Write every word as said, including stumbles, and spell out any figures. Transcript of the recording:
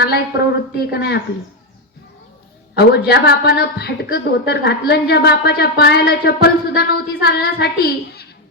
नालायक प्रवृत्ती आहे का नाही आपली? अहो, ज्या बापानं फाटकं धोतर घातलं आणि ज्या बापाच्या पायाला चप्पल सुद्धा नव्हती चालण्यासाठी.